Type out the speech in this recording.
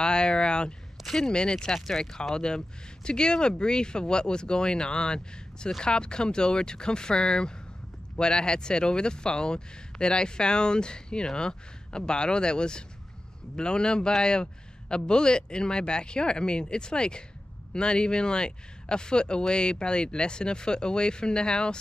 Around 10 minutes after I called them to give them a brief of what was going on. So the cop comes over to confirm what I had said over the phone, that I found, you know, a bottle that was blown up by a bullet in my backyard. I mean, it's like not even like a foot away, probably less than a foot away from the house.